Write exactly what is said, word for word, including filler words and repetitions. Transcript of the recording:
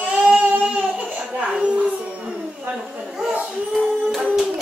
Magari, sì. Però non.